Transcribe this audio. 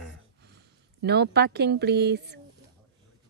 No parking, please.